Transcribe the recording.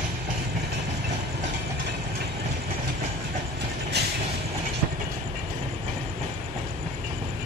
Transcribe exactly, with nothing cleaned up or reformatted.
(no speech)